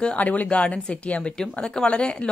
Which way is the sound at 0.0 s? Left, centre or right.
Left.